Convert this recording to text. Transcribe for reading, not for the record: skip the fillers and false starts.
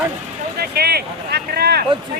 1411. 25.